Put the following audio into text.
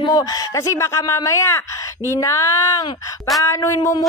Mo. Kasi baka mamaya, Ninang, paanoin mo.